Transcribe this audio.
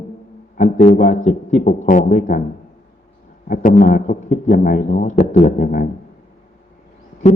อันเตวาสิกที่ปกครองด้วยกัน อาตมาก็คิดยังไงเนาะจะเตือนยังไง คิด